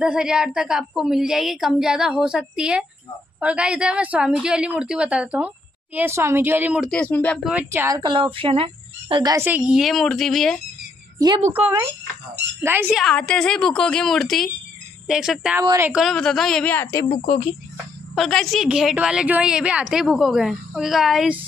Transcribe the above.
10,000 तक आपको मिल जाएगी, कम ज़्यादा हो सकती है। और गाइस इधर मैं स्वामी जी वाली मूर्ति बताता हूँ। ये स्वामी जी वाली मूर्ति, इसमें भी आपके पास 4 कलर ऑप्शन है। और गाइस एक ये मूर्ति भी है, ये बुक हो गई। गाइस ये आते से ही बुक होगी मूर्ति, देख सकते हैं आप। और एक और मैं बताता हूँ, ये भी आते ही बुक होगी। और गाइस ये गेट वाले जो है ये भी आते ही बुक हो गए हैं। Okay guys.